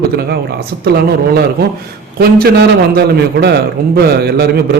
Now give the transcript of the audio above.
பார்த்தீங்கன்னா ஒரு அசத்தலான ரோலாக இருக்கும். கொஞ்ச நேரம் வந்தாலுமே கூட ரொம்ப எல்லாருமே.